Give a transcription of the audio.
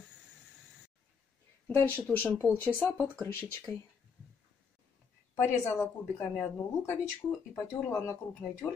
Дальше тушим полчаса под крышечкой. Порезала кубиками одну луковичку и потерла на крупной терке.